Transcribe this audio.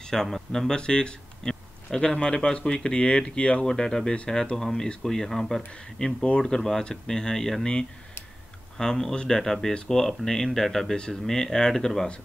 शामिल। नंबर 6, अगर हमारे पास कोई क्रिएट किया हुआ डेटाबेस है तो हम इसको यहाँ पर इंपोर्ट करवा सकते हैं, यानी हम उस डेटाबेस को अपने इन डेटाबेसेस में ऐड करवा सकते।